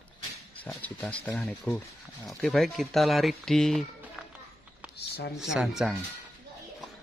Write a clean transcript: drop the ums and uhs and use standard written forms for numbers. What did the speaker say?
1,5 juta nego. Oke, baik, kita lari di Sancang. Sancang.